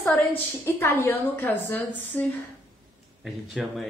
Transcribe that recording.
Restaurante italiano que a gente... A gente ama.